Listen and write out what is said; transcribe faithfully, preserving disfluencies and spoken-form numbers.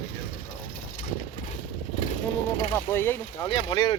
นู่นนู่นนู่นครับตัวใหญ่นู่น เราเรียกหมอเรียก